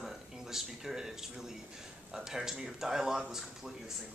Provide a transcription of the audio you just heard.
An English speaker, it's really apparent to me. If dialogue was completely in Singlish.